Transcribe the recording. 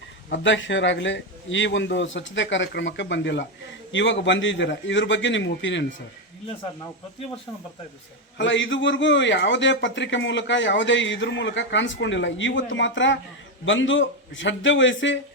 ಅಧ್ಯಕ್ಷರಾಗಲಿ ಈ ಒಂದು ಸ್ವಚ್ಛತೆ ಕಾರ್ಯಕ್ರಮಕ್ಕೆ ಬಂದಿಲ್ಲ. ಇವಾಗ ಬಂದಿದ್ದೀರಾ, ಇದ್ರ ಬಗ್ಗೆ ನಿಮ್ಮ ಒಪಿನಿಯನ್ ಸರ್? ಇಲ್ಲ ಸರ್, ನಾವು ಪ್ರತಿ ವರ್ಷನೂ ಬರ್ತಾ ಇದ್ದೀವಿ ಸರ್. ಅಲ್ಲ, ಇದುವರೆಗೂ ಯಾವುದೇ ಪತ್ರಿಕೆ ಮೂಲಕ, ಯಾವುದೇ ಇದ್ರ ಮೂಲಕ ಕಾಣಿಸ್ಕೊಂಡಿಲ್ಲ. ಇವತ್ತು ಮಾತ್ರ ಬಂದು ಶ್ರದ್ಧೆ ವಹಿಸಿ.